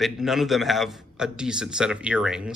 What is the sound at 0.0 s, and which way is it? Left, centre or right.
A man's voice, centre.